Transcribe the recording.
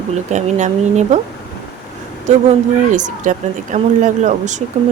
এগুলোকে আমি নামিয়ে নেব। তো বন্ধুরা, রেসিপিটা আপনাদের কেমন লাগলো অবশ্যই কমেন্ট।